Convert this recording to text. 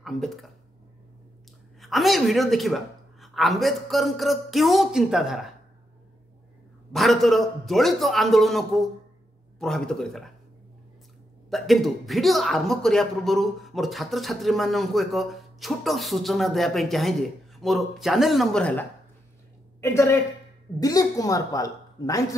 ଆମ୍ବେଦକର। ଆମେ ଏ ଭିଡ଼ିଓ ଦେଖିବା ଆମ୍ବେଦକରଙ୍କର କେଉଁ ଚିନ୍ତାଧାରା ଭାରତର ଦଳିତ ଆନ୍ଦୋଳନକୁ ପ୍ରଭାବିତ କରିଥିଲା। କିନ୍ତୁ ଭିଡ଼ିଓ ଆରମ୍ଭ କରିବା ପୂର୍ବରୁ ମୋର ଛାତ୍ରଛାତ୍ରୀମାନଙ୍କୁ ଏକ ଛୋଟ ସୂଚନା ଦେବା ପାଇଁ ଚାହେଁ ଯେ ମୋର ଚ୍ୟାନେଲ ନମ୍ବର ହେଲା @DilipKumarPal 93।